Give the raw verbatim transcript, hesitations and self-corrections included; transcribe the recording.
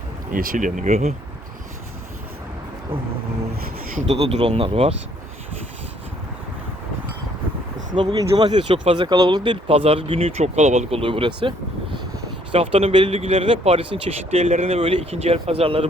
Yeşil yanıyor. Şurada da duranlar var. Aslında bugün cumartesi, çok fazla kalabalık değil. Pazar günü çok kalabalık oluyor burası. İşte haftanın belirli günlerinde Paris'in çeşitli yerlerinde böyle ikinci el pazarları.